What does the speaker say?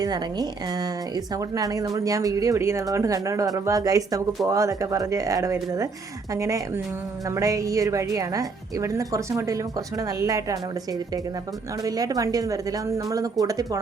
ഇറങ്ങി. ഈ സൗണ്ടിനാണെങ്കിൽ ഞാൻ വീഡിയോ പിടിക്കുന്നുള്ളതുകൊണ്ട് കണ്ടുകൊണ്ട് പറയുമ്പോൾ ഗൈസ് നമുക്ക് പോകാമെന്നൊക്കെ പറഞ്ഞ് അവിടെ വരുന്നത്. അങ്ങനെ നമ്മുടെ ഈ ഒരു വഴിയാണ്. ഇവിടുന്ന് കുറച്ചങ്ങോട്ട് ചെല്ലുമ്പോൾ കുറച്ചും കൂടെ നല്ലതായിട്ടാണ് ഇവിടെ ചെയ്തിട്ടേക്കുന്നത്. അപ്പം നമ്മൾ വലിയതായിട്ട് വണ്ടിയൊന്നും വരത്തില്ല, നമ്മളൊന്ന് കൂട്ടത്തിൽ പോകണം.